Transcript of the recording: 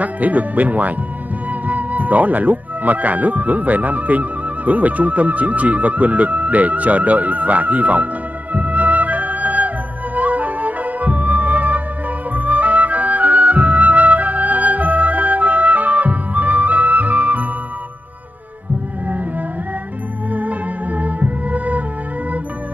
Các thế lực bên ngoài. Đó là lúc mà cả nước hướng về Nam Kinh, hướng về trung tâm chính trị và quyền lực để chờ đợi và hy vọng.